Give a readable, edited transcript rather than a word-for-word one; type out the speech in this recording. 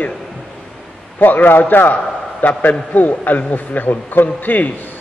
พวกเราจะเป็นผู้อัลมุฟลิฮุนคนที่